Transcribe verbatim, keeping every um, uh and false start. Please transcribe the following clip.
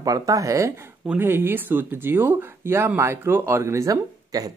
पड़ता है, उन्हें ही सूक्ष्म जीव या माइक्रो ऑर्गेनिज्म कहते।